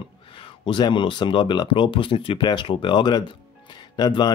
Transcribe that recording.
U Zemunu sam dobila propusnicu i prešla u Beograd. Na